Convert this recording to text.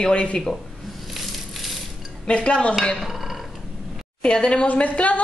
Frigorífico. Mezclamos bien. Ya tenemos mezclado.